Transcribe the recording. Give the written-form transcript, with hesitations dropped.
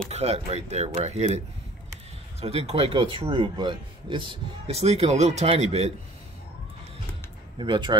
Cut right there where I hit it. So it didn't quite go through, but it's leaking a little tiny bit. Maybe I'll try.